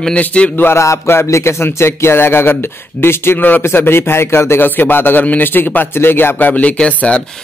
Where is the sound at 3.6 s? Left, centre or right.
Left.